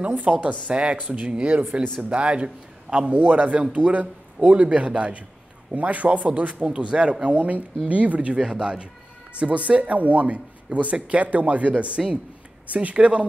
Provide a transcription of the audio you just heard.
Não falta sexo, dinheiro, felicidade, amor, aventura ou liberdade. O macho alfa 2.0 é um homem livre de verdade. Se você é um homem e você quer ter uma vida assim, se inscreva no